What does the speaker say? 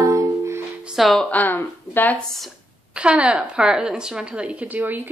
So that's kind of part of the instrumental that you could do, or you